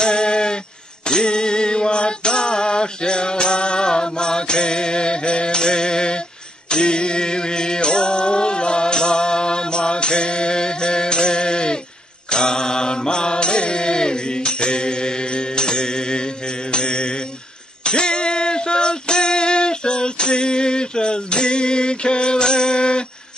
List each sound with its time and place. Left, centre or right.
0.0 s a sound: left
1.0 s mantra: left
17.8 s music: left